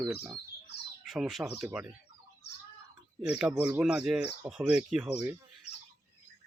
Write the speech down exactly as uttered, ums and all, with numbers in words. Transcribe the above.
না, সমস্যা হতে পারে। এটা বলবো না যে হবে কি হবে।